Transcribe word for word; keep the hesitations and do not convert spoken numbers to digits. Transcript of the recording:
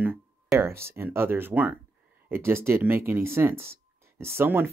Tariffs and others weren't. It just didn't make any sense. And someone